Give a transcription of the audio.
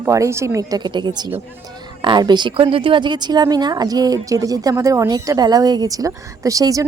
পরেই সেই মেঘটা কেটে গেছিলো। আর বেশিক্ষণ যদিও আজকে ছিলামই না, আজকে যেতে যেতে আমাদের অনেকটা বেলা হয়ে গেছিলো, তো সেই জন্য।